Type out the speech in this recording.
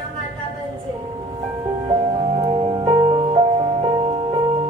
માતા બનજે.